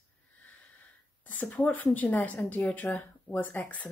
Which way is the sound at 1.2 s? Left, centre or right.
Left.